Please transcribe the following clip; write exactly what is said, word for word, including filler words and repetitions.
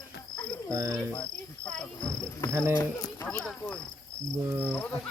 তাই এখানে।